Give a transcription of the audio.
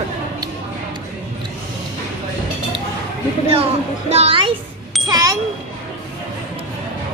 No, 9, 10.